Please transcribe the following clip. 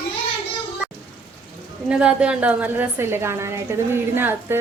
പിന്നെ അത് കണ്ടോ, നല്ല രസമില്ലേ കാണാനായിട്ട്. ഇത് വീടിനകത്ത്.